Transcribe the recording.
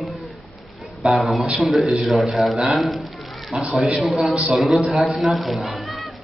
برنامه‌شون رو اجرا کردن، من خواهش می‌کنم سالن رو ترک نکنن.